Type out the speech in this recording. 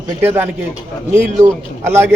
పెట్టేదానికి నీళ్లు, అలాగే.